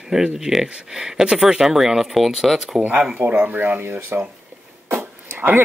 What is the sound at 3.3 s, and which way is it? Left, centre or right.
Speech, right.